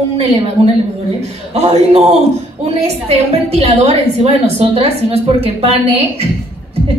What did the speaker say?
Un elevador, ¿eh? ¡Ay, no! Un ventilador encima de nosotras, si no es porque Pane.